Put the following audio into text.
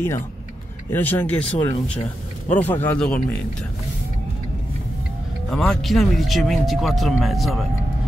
E non c'è neanche il sole, non c'è. Però fa caldo ugualmente. La macchina mi dice 24 e mezzo, vabbè.